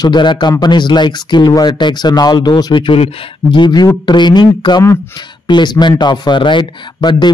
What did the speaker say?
So there are companies like SkillVertex and all those which will give you training come placement offer, right? But they